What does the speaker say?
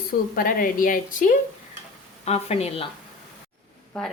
சூப்பராக ரெடி ஆயிடுச்சு. ஆஃப் பண்ணிடலாம்.